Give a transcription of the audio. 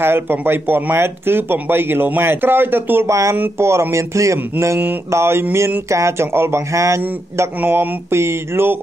ល 8000 ម៉ែត្រ គឺ8គីឡូម៉ែត្រ។ ក្រោយទទួលបានព័ត៌មានភ្លាម និងដោយមានការចង្អុលបង្ហាញដឹកនាំពីលោក